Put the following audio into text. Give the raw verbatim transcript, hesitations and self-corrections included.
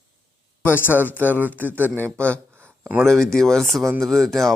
പശ്ചാത്തലത്തിൽ തന്നെ ഇപ്പം നമ്മുടെ വിദ്യാഭ്യാസ മന്ത്രി തന്നെ.